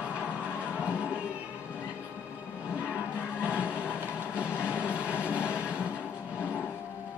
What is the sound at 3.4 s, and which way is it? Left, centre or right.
Vehicle, centre.